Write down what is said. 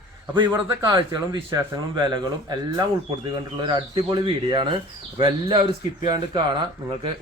അപ്പോൾ ഇവിടുത്തെ കാഴ്ചകളും വിശേഷങ്ങളും വിലകളും എല്ലാം ഉൾപ്പെടുത്തി കണ്ടിട്ടുള്ള ഒരു അടിപൊളി വീഡിയോ ആണ്. അപ്പോൾ എല്ലാവരും സ്കിപ്പ് ചെയ്യാണ്ട് കാണാം. നിങ്ങൾക്ക്.